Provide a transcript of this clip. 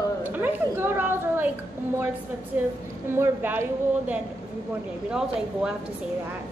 American Girl dolls are like more expensive and more valuable than Reborn Baby dolls. I will have to say that.